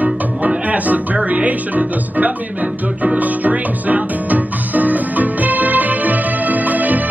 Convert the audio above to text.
I want to add some variation to this accompaniment and go to a string sound.